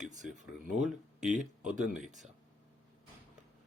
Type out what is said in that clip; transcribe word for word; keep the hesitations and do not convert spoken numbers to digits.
Цифри нуль і одиниця.